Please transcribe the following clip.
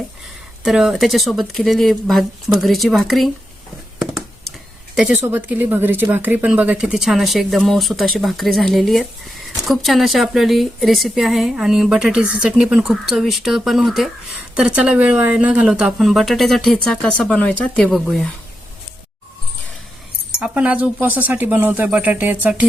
तर त्याच्यासोबत केलेली भगरीची भाकरी, त्याच्यासोबत केली भगरीची भाकरी पण बघा किती छान अशी एकदम मऊसूत अशी भाकरी झालेली आहे. खूप छान अशी आपल्याली रेसिपी आहे आणि बटाट्याची चटणी पण खूप चविष्ट पण होते. तर चला, वेळ वाया न घालवता आपण बटाट्याचा ठेचा कसा बनवायचा ते बघूया. आपण आज उपवासासाठी बनवतोय बटाट्याचा ठेचा.